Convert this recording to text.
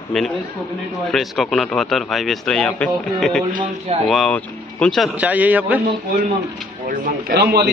मैंने fresh coconut water भाई बेच रहे हैं यहाँ पे। वाह, कौन सा चाय है यहाँ पे? रम वाली।